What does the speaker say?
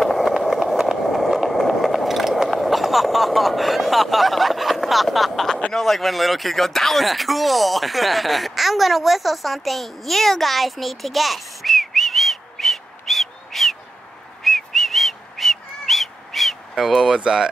You know, like when little kids go, that was cool! I'm going to whistle something you guys need to guess. And what was that?